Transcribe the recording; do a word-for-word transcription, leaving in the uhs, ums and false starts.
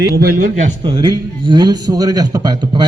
मोबाईलवर जास्त reel reels वगैरे जास्त पाहतो.